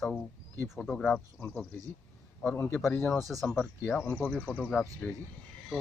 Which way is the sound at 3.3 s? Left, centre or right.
Centre.